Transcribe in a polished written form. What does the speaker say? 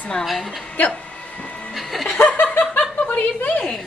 Smiling. Go. What do you think?